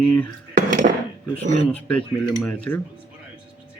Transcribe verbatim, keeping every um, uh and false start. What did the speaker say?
Плюс-мінус п'ять міліметрів.